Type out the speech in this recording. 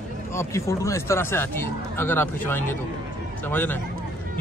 तो आपकी फ़ोटो ना इस तरह से आती है अगर आप खिंचवाएंगे तो, समझ रहे हैं।